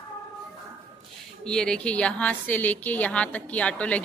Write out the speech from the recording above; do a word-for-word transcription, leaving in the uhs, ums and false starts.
ये देखिए यहाँ से लेके यहाँ तक की ऑटो लगी।